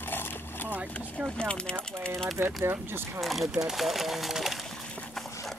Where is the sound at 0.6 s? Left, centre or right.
Right.